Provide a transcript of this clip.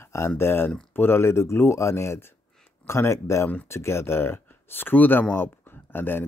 And then put a little glue on it, connect them together, screw them up, and then